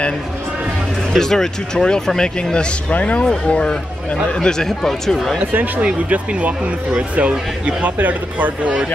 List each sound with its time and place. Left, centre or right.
1.1 s speech: centre
2.9 s speech: left; by 5.4 s centre
5.4 s speech: right
5.8 s speech: right